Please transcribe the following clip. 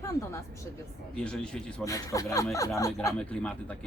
Pan do nas przywiózł. Jeżeli świeci słoneczko, gramy, gramy, gramy klimaty takie.